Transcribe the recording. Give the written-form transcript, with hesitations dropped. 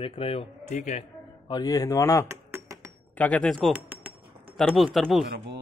देख रहे हो, ठीक है। और ये हिंदवाना क्या कहते हैं इसको, तरबूज, तरबूज।